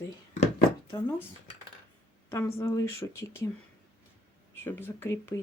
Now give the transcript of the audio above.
Цей цвітонос там залишу тільки, щоб закріпити.